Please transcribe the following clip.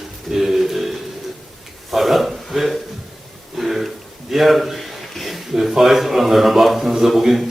Para ve diğer faiz oranlarına baktığınızda bugün.